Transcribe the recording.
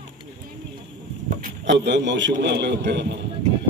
होतं, मावशी पण आले होते.